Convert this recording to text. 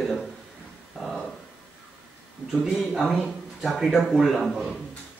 দাও। যদি আমি চাকরিটা করলাম ধরো।